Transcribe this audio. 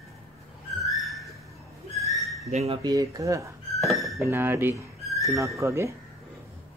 දැන් අපි ඒක විනාඩි 3ක් වගේ.